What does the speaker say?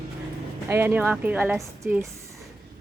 Ayan yung aking alas 10.